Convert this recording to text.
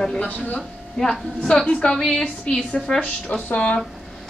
Vær så god. Ja. Så skal vi spise først, og så